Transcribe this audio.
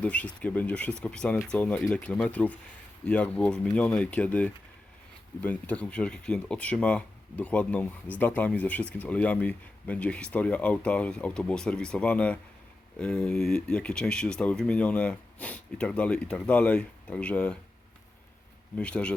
Wszystkie, będzie wszystko pisane, co na ile kilometrów i jak było wymienione i kiedy. I taką książkę klient otrzyma, dokładną, z datami, ze wszystkim, z olejami. Będzie historia auta, auto było serwisowane, jakie części zostały wymienione i tak dalej, i tak dalej. Także myślę, że